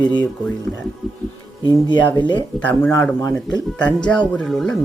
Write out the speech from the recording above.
பெரிய கோயிலுங்க. இந்தியாவிலே தமிழ்நாடு மாநிலத்தில் தஞ்சாவூரில் உள்ள.